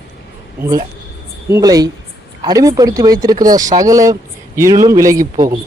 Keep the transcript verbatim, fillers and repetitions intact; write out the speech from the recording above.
உங்களை உங்களை அடிமைப்படுத்தி வைத்திருக்கிற சகல இருளும் விலகி போகும்.